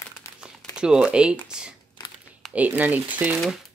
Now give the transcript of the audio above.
208, 892.